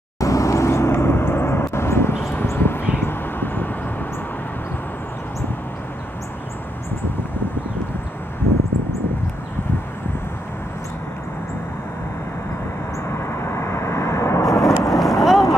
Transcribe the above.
Oh.